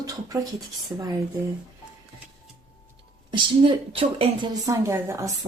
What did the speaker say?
Toprak etkisi verdi. Şimdi çok enteresan geldi aslında.